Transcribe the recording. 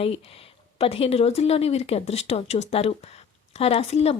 15 రోజుల్లోనే వీరికి అదృష్టం చూస్తారు. ఆ రాశుల్లో.